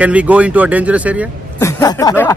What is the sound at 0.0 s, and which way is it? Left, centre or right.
Speech, centre.